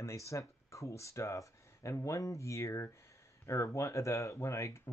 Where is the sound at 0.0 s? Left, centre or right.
Left.